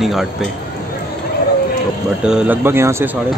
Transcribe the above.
घाट पे। तो बट लगभग यहाँ से साढ़े